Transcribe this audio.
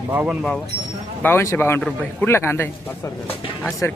52 52. 5252 रुपये. कुठला कांदा आहे? आज सर.